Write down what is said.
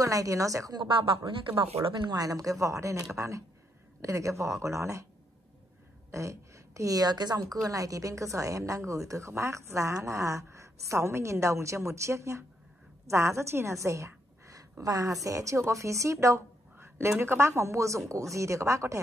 Này thì nó sẽ không có bao bọc đâu nhé. Cái bọc của nó bên ngoài là một cái vỏ đây này các bác này. Đây là cái vỏ của nó này. Đấy. Thì cái dòng cưa này thì bên cơ sở em đang gửi tới các bác giá là 60.000 đồng trên một chiếc nhá. Giá rất chi là rẻ và sẽ chưa có phí ship đâu. Nếu như các bác mà mua dụng cụ gì thì các bác có thể.